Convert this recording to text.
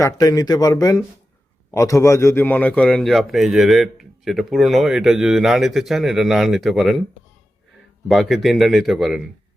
চারটাই নিতে পারবেন, অথবা যদি মনে করেন যে আপনি এই যে রেড যেটা পুরনো এটা যদি না নিতে চান, এটা না নিতে পারেন, বাকি তিনটা নিতে পারেন।